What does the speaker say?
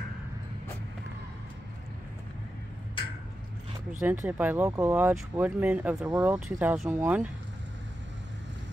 Presented by Local Lodge Woodmen of the World, 2001.